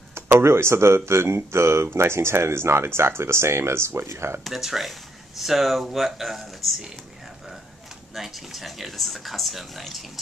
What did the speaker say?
Oh, really? So the 1910 is not exactly the same as what you had? That's right. So what, let's see, we have a 1910 here. This is a custom 1910.